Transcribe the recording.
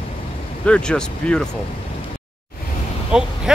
They're just beautiful. Oh,